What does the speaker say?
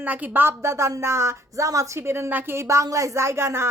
নাকি বাপ দাদার না, জামাত শিবিরের নাকি এই বাংলায় জায়গা না।